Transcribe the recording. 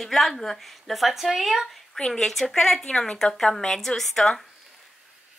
Il vlog lo faccio io, quindi il cioccolatino mi tocca a me, giusto?